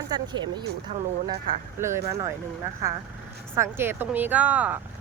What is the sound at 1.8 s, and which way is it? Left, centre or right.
Speech, centre.